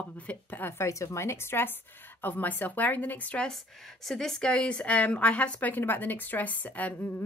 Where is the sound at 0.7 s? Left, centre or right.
Left.